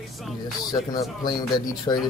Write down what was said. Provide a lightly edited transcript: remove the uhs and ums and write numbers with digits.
You just sucking up playing with that Detroit.